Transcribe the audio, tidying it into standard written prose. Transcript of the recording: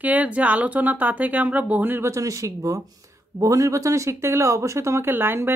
যে আলোচনা তা থেকে আমরা বহুনির্বাচনী শিখব। বহুনির্বাচনী শিখতে গেলে অবশ্যই তোমাকে লাইন বাই